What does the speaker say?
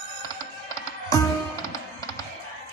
(no speech)